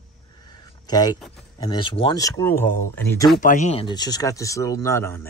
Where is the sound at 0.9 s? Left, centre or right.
Centre.